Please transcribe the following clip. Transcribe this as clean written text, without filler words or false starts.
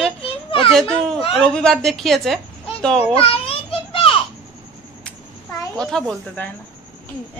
ও যেহেতু রবিবার দেখিয়েছে, তো ওর কথা বলতে দেয় না।